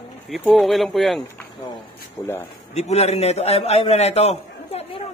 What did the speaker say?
Sige po, okay lang po yan. Oo. Pula. Di pula rin na ito. Ayaw na ito. Hindi, meron.